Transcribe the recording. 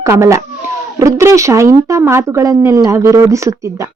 ಕಮಲ. ರುದ್ರೇಶ ಇಂಥ ಮಾತುಗಳನ್ನೆಲ್ಲ ವಿರೋಧಿಸುತ್ತಿದ್ದ.